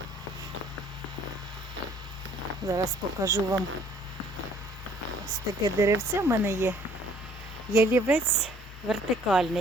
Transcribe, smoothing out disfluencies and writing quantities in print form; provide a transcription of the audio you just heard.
Зараз покажу вам ось таке деревце в мене є. Ялівець вертикальний.